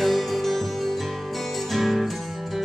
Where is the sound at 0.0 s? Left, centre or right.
Centre.